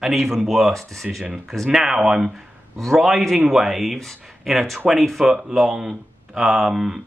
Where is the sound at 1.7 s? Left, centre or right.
Centre.